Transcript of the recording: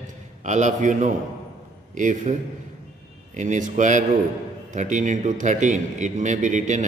All of you know, if in square root 13 into 13, it may be written.